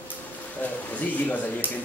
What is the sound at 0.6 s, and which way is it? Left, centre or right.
Speech, left.